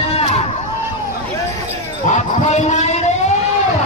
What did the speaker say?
Appalanaidu.